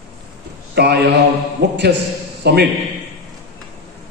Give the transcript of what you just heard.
का यह मुख्य समिट।